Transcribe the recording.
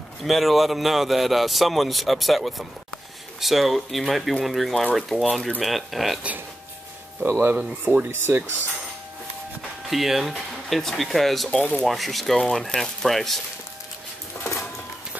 You better let them know that someone's upset with them. So you might be wondering why we're at the laundromat at 11:46 p.m. It's because all the washers go on half price.